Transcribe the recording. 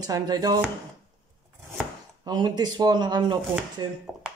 Sometimes I don't. And with this one, I'm not going to.